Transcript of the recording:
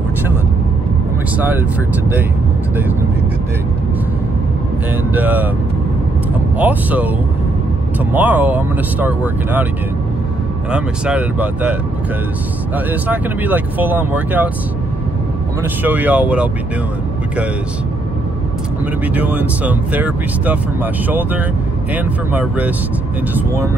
We're chilling. I'm excited for today. Today's gonna be a good day. And I'm also, tomorrow, I'm gonna start working out again. And I'm excited about that because it's not gonna be like full-on workouts. I'm gonna show y'all what I'll be doing because I'm gonna be doing some therapy stuff for my shoulder and for my wrist and just warming